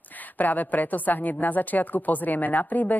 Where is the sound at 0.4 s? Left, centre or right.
Left.